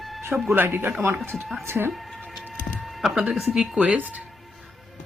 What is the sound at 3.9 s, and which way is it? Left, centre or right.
Speech, right.